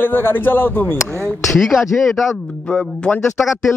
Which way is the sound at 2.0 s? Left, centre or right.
Centre.